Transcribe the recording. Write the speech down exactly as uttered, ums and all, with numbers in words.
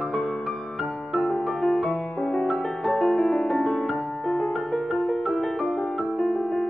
(no speech)